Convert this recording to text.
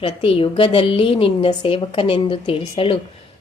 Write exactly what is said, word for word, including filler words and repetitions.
ಪ್ರತಿ ಯುಗದಲ್ಲಿ ನಿನ್ನ ಸೇವಕನೆಂದು ತಿಳಿಸಲು.